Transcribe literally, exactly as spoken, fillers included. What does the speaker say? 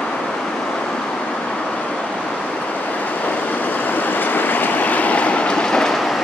(no speech)